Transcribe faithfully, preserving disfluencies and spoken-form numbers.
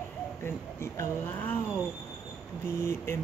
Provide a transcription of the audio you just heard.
Then you allow the